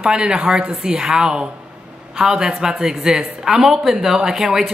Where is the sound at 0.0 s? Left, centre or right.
Centre.